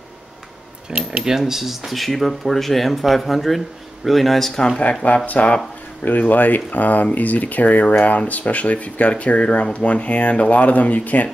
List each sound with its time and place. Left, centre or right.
0.8 s speech: centre
4.6 s speech: left
5.0 s speech: left